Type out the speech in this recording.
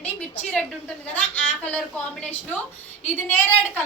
మిర్చి రెడ్ ఉంటుంది కదా, ఆ కలర్ కాంబినేషన్. ఇది నేరేడు కలర్.